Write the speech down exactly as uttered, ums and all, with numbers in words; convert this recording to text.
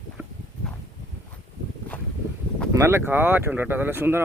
നല്ല കാറ്റുണ്ട് കേട്ടോ, നല്ല സുന്ദരം.